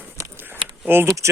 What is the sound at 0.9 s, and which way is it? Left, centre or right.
Speech, right.